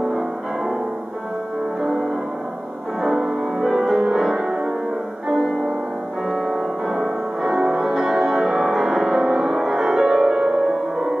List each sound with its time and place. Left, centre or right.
3.0 s music: centre
3.9 s music: centre
6.2 s music: centre